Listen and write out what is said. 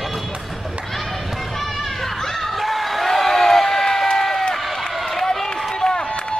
Bravissima!